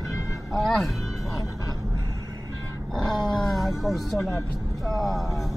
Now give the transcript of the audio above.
Ah, ah, comme ça là, putain.